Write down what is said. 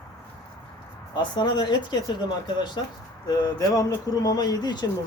Aslana da et getirdim arkadaşlar. Devamlı kuru mama yediği için.